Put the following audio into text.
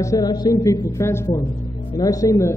I said, I've seen people transformed, and I've seen the